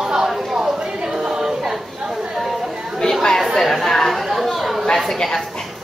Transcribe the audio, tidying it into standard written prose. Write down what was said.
นี่แปลเสร็จแล้วนะ แปลเสร็จแกแอส